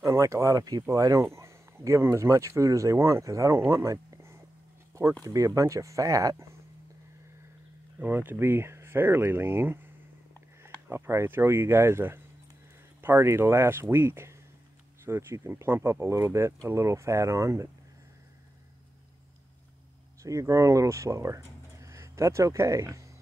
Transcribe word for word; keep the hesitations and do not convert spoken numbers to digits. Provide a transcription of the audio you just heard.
Unlike a lot of people, I don't give them as much food as they want because I don't want my pork to be a bunch of fat. I want it to be fairly lean. I'll probably throw you guys a party the last week so that you can plump up a little bit, put a little fat on, but so you're growing a little slower. That's okay.